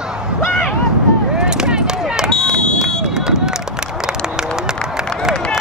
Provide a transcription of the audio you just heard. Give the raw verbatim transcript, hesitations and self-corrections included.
One. Good try, good try.